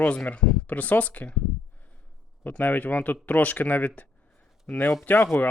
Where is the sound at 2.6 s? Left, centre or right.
Left.